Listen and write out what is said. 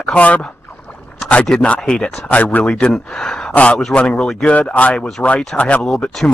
Carb. I did not hate it. I really didn't. It was running really good. I was right. I have a little bit too